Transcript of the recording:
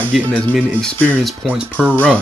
Getting as many experience points per run.